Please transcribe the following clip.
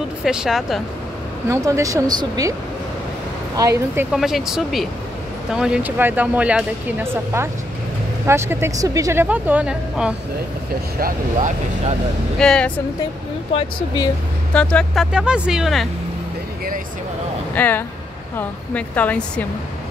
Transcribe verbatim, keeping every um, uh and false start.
Tudo fechado, ó. Não estão deixando subir. Aí não tem como a gente subir. Então a gente vai dar uma olhada aqui nessa parte. Eu acho que tem que subir de elevador, né? Ó. Tá fechado lá, fechado ali. É, você não tem, não pode subir. Tanto é que tá até vazio, né? Não tem ninguém lá em cima, não. É. Ó, como é que tá lá em cima.